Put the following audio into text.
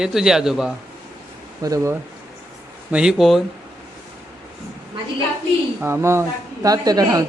हे तुझे आजोबा, बरोबर. मग ही कोण? माझी लेकी. हा, मग तात त्याका सांग.